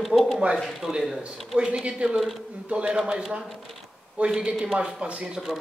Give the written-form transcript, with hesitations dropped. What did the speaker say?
Um pouco mais de tolerância. Hoje ninguém não tolera mais nada. Hoje ninguém tem mais paciência para